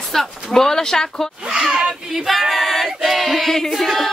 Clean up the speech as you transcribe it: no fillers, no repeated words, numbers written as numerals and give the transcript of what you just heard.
Bola shako. Happy birthday to